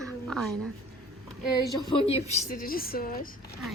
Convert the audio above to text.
Aynen. Japon yapıştırıcısı var.